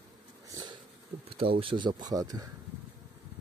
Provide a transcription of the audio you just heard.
Попитався запхати.